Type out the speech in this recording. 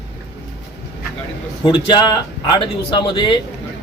पुढच्या 8 दिवसामध्ये.